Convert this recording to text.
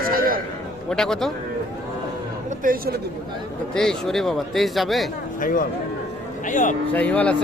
ওটা কত? 23 হলে দিব। 23। ওরে বাবা, 23 যাবে? শাহিওয়াল আছে।